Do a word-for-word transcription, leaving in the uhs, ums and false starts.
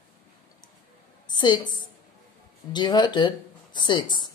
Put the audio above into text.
Six divided six.